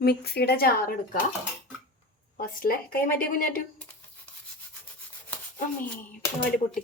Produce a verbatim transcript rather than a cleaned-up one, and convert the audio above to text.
മിക്സിയുടെ ജാർ എടുക്കുക. ഫസ്റ്റിലെ കൈ മാറ്റിയ കുഞ്ഞാറ്റു. അമ്മേ, പാല് പൊട്ടി.